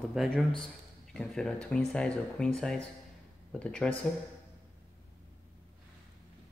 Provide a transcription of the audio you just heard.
The bedrooms, you can fit a twin size or queen size with a dresser.